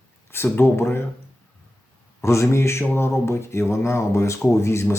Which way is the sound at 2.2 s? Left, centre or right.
Left.